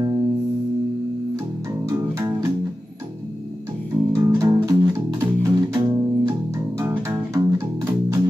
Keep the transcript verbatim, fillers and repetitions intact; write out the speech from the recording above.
(no speech)